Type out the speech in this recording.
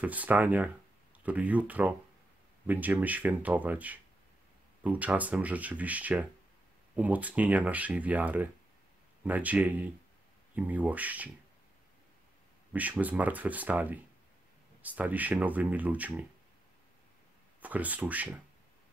Zmartwychwstania, który jutro będziemy świętować, był czasem rzeczywiście umocnienia naszej wiary, nadziei i miłości. Byśmy zmartwychwstali, stali się nowymi ludźmi w Chrystusie.